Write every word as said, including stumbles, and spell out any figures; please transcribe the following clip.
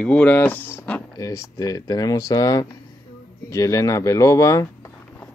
Figuras, este, tenemos a Yelena Belova.